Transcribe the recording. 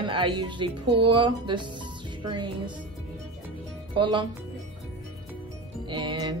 I usually pull the strings, pull them, and